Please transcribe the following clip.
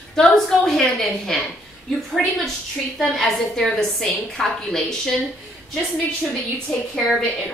Those go hand in hand. You pretty much treat them as if they're the same calculation. Just make sure that you take care of it in